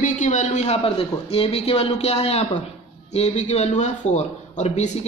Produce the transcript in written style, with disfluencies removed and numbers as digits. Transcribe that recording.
B की value यहाँ पर देखो, ए बी की वैल्यू क्या है यहाँ पर, ए बी की वैल्यू है 4 और बी सी की।